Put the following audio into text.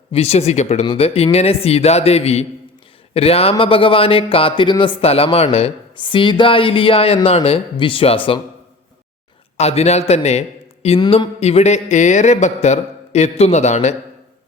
വിശ്വസിക്കപ്പെടുന്നത്. ഇങ്ങനെ സീതാദേവി രാമഭഗവാനെ കാത്തിരുന്ന സ്ഥലമാണ് സീതായിലിയ എന്നാണ് വിശ്വാസം. അതിനാൽ തന്നെ ഇന്നും ഇവിടെ ഏറെ ഭക്തർ എത്തുന്നതാണ്.